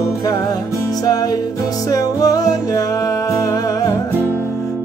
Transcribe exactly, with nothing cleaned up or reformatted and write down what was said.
Sair do seu olhar.